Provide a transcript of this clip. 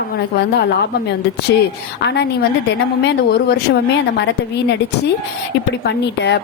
உனக்கு வந்து லாபம் வந்துச்சு. ஆனால் நீ வந்து தினமுமே அந்த ஒரு வருஷமுமே அந்த மரத்தை வீணடிச்சு இப்படி பண்ணிட்ட.